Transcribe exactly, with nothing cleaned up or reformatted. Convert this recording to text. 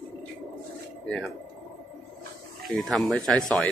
เนี่ยครับ คือทำไว้ใช้สอย